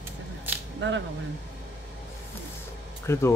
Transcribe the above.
날아가 버렸네. 그래도.